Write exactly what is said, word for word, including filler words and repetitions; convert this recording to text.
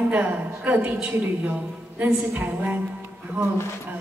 的各地去旅游，认识台湾，然后呃。